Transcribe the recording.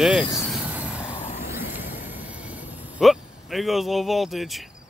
6. Whoop, there goes low voltage.